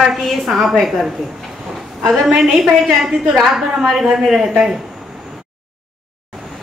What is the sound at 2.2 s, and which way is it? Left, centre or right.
A woman's voice, centre.